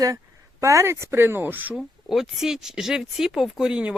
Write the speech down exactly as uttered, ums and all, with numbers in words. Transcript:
Перець приношу, оці живці повкорінювала.